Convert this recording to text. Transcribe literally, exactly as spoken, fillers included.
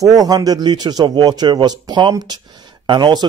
four hundred liters of water was pumped, and also